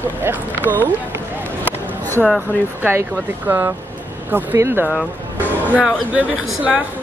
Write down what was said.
Echt goedkoop. Dus we gaan nu even kijken wat ik kan vinden. Nou, ik ben weer geslaagd.